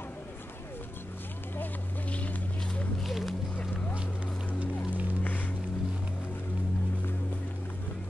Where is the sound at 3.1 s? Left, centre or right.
Centre.